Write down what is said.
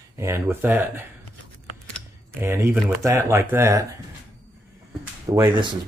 And with that, and even with that like that, the way this is